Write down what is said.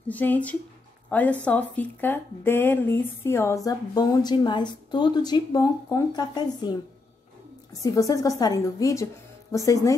Gente, olha só, fica deliciosa, bom demais, tudo de bom com um cafezinho. Se vocês gostarem do vídeo, vocês não